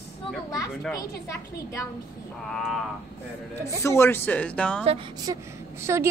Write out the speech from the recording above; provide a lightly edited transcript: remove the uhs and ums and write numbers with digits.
So the last page is actually down here. Ah, there it is. Sources, да? So.